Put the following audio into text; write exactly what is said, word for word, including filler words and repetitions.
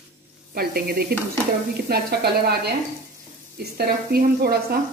पलटेंगे। देखिए दूसरी तरफ भी कितना अच्छा कलर आ गया है। इस तरफ भी हम थोड़ा सा।